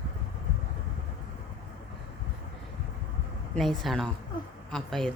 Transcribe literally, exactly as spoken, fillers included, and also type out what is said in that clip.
നൈസാണോ? അപ്പം ഇത്.